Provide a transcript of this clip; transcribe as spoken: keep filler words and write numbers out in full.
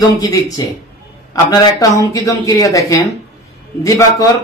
ধমকি দিচ্ছে। আপনারা একটা হুমকি ধমকি দেখেন, দিবাকর।